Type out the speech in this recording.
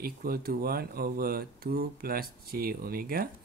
Equal to 1 over 2 plus j omega.